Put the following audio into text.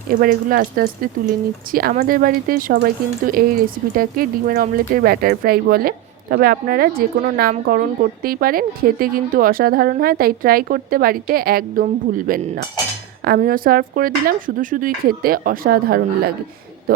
এবার এগুলো আস্তে আস্তে তুলে নিচ্ছি। আমাদের বাড়িতে সবাই কিন্তু এই রেসিপিটাকে ডিমের অমলেটের ব্যাটার ফ্রাই বলে, তবে আপনারা যে কোনো নামকরণ করতেই পারেন, খেতে কিন্তু অসাধারণ হয়, তাই ট্রাই করতে বাড়িতে একদম ভুলবেন না। আমিও সার্ভ করে দিলাম, শুধু শুধুই খেতে অসাধারণ লাগে। তো।